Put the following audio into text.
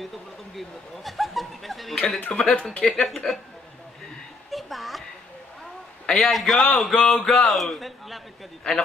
Ito pala tong game na to. Ganito pala itong game na to. Diba? Ayan, go, go, go! Lapit ka dito. Ano?